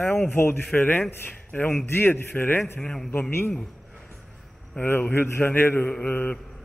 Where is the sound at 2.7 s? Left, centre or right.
Centre.